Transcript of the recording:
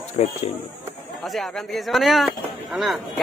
Subscribe చేయండి. అసలు యాభై ఎంత చేసామన్నయ్య? అన్నా.